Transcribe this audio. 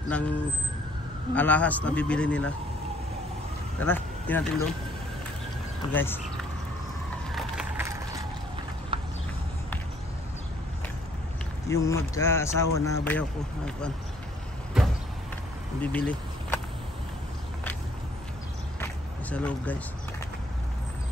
Ng alahas na bibili nila. Tara, tingnan natin doon. So guys. Yung magkaasawa na bayaw ko, bibili. Sa loob guys.